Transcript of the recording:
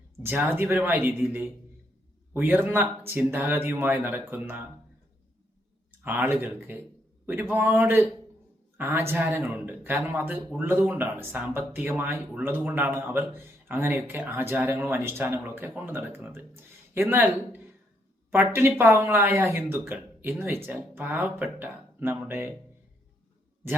ജാതിപരമായ രീതിയിൽ ഉയർന്ന ചിന്താഗതിയുമായി നടക്കുന്ന ആളുകൾക്ക് ഒരുപാട് ആചാരങ്ങളുണ്ട്. കാരണം അത് ഉള്ളതുകൊണ്ടാണ്, സാമ്പത്തികമായി ഉള്ളതുകൊണ്ടാണ് അവർ അങ്ങനെയൊക്കെ ആചാരങ്ങളും അനുഷ്ഠാനങ്ങളൊക്കെ കൊണ്ടു നടക്കുന്നത്. എന്നാൽ പട്ടിണിപ്പാവങ്ങളായ ഹിന്ദുക്കൾ എന്ന് വെച്ചാൽ പാവപ്പെട്ട നമ്മുടെ